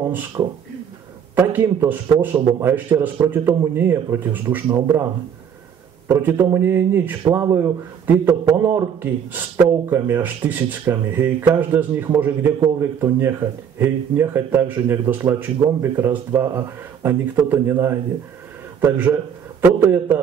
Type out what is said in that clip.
Jónsko. Takýmto spôsobom, a ešte raz, proti tomu nie je protivzdušná obrana. Proti tomu nie je nič. Plávajú títo ponorky stovkami až tisíckami. Hej, každá z nich môže kdekoľvek to nechať. Hej, nechať tak, že niekto stlačí gombík raz, dva a nikto to nenájde. Takže toto je tá